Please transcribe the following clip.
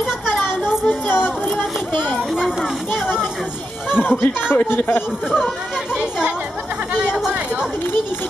今からお餅を取り分けて皆さんにねお渡しします。もう一個いや。すごい大きかったでしょ。いいよ、近くに見に行って。